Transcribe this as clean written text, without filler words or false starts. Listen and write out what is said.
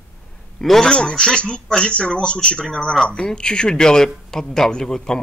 Но Ясно. И в 6 минут позиции в любом случае примерно равны. Чуть-чуть белые поддавливают, по-моему.